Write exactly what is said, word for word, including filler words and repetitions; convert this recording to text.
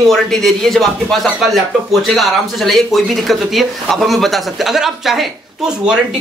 Warranty दे रही है। जब आपके पास आपका लैपटॉप पहुंचेगा आराम से चलाइए, कोई भी दिक्कत होती है आप हमें बता सकते हैं। अगर आप चाहें तो उस वारंटी।